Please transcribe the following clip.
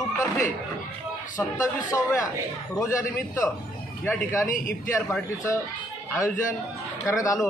तर्फे 27व्या रोजानिमित्त या ठिकाणी इफ्तार पार्टीचं आयोजन करण्यात आलं.